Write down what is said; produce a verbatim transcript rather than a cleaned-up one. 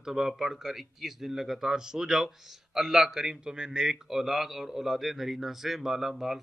पढ़कर इक्कीस दिन लगातार सो जाओ। अल्लाह करीम तुम्हें नेक औलाद और औलाद नरीना से माला माल।